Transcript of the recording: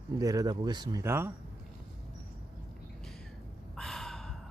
내려다 보겠습니다.